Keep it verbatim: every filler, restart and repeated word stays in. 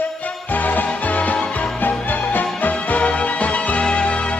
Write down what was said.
(no speech)